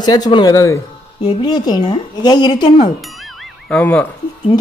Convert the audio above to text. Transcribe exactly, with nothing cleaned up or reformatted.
Search பண்ணுங்க ஏதாவது. எப்படி செய்யணும்? இதே இருக்கணும். ஆமாம்.